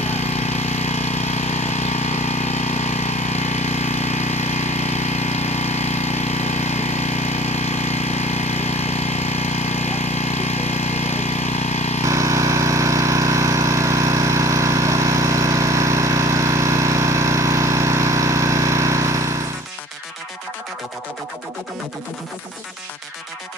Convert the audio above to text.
(no speech)